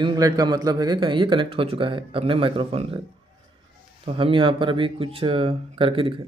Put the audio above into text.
Green light का मतलब है कि ये कनेक्ट हो चुका है अपने माइक्रोफोन से। तो हम यहाँ पर अभी कुछ करके दिखाएं।